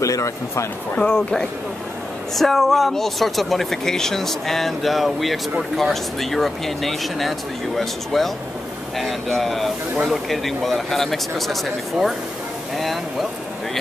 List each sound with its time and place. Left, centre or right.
0.0 s speech: left
0.9 s speech: centre
2.3 s speech: centre